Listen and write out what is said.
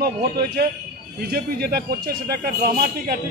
Vote হয়েছে। BJP যেটা করছে সেটা একটা ড্রামাটিক।